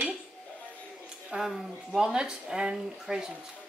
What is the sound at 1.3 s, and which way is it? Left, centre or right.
Speech, right.